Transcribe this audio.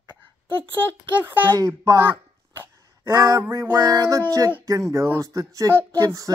The chicken say bok. Everywhere the chicken goes, the chicken.